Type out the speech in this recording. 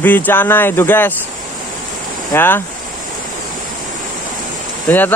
Bicana itu guys. Ya. Ternyata